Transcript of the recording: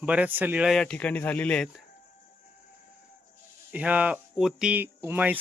बऱ्याचशा लीळा या ठिकाणी झालेल्या आहेत. ह्या ओती उमाई.